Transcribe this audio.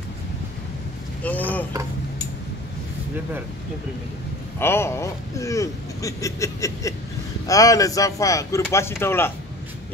Oh. Vieux père, e premier. Oh. Ah, les enfants, kori baasi t'aw la?